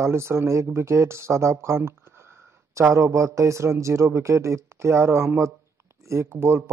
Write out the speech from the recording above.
40 run 1 wicket, Shadab Khan 4 over 23 run 0 wicket, Iftikhar Ahmed 1 ball.